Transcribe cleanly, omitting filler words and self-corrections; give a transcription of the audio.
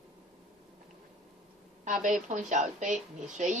大杯碰小杯，你随意。